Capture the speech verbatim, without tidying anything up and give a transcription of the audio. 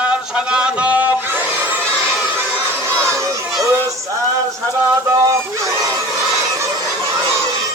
স্বাগতম, স্বাগতম।